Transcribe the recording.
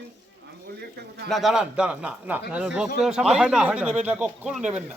না, দাঁড়ান দাঁড়ান, না না, বক্তব্যের সামনে হয় না, হয় না। নেবেন না, কখনো নেবেন না।